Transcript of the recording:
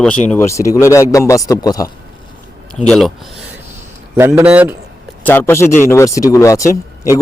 আশেপাশে ইউনিভার্সিটিগুলো, এটা একদম বাস্তব কথা গেল। লন্ডনের চারপাশে যে ইউনিভার্সিটিগুলো আছে।